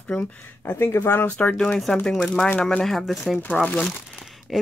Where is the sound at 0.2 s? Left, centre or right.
Left.